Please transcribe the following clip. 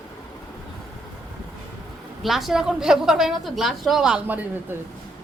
গ্লাসের এখন ব্যবহার হয় না তো, গ্লাস সব আলমারির ভেতরে।